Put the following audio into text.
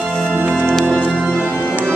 (no speech)